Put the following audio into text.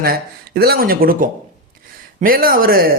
இதெல்லாம் கொஞ்சம் கொடுக்கும். மேலும் அவர்